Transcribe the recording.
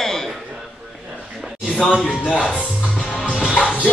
She's on your nuts.